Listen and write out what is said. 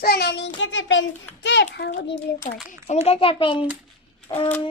ส่วนอันนี้ก็จะเป็นเจ๊พารีวิวก่อน อันนี้ก็จะเป็น